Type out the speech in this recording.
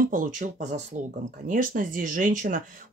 Получил по заслугам. Конечно, здесь женщина.